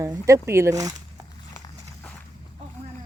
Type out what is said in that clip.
จักปีแล้วแม่ ออกมานะ